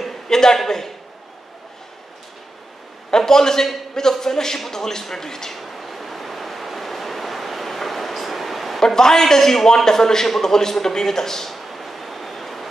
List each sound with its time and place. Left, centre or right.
0.3 s a man's voice: centre
3.1 s a man's voice: centre
5.6 s waves: centre
8.7 s a man's voice: centre
11.5 s train: centre